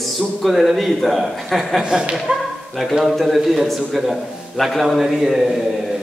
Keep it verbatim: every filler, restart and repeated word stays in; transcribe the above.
Succo della vita! La clown terapia, il succo della, la clowneria.